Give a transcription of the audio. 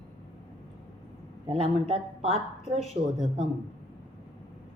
त्याला म्हणतात पात्र शोधकम.